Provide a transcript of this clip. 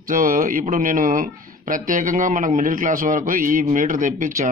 So ఇప్పుడు నేను ప్రత్యేకంగా మనకు మిడిల్ క్లాస్ వరకు ఈ మీటర్ తెప్పించాను.